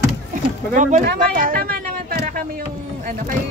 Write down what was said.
Tama yan, tama naman para kami yung ano, kayo.